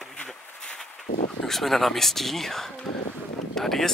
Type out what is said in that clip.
My už jsme na náměstí. Tady je